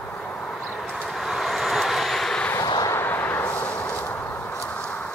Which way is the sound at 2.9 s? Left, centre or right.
Left.